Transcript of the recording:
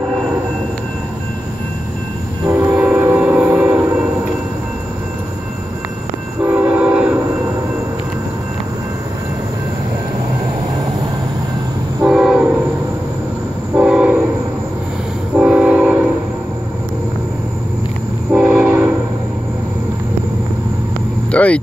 Hey.